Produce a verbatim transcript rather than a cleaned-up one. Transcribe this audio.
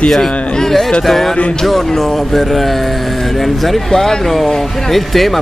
Sì, diretta, hanno un giorno per realizzare il quadro e il tema.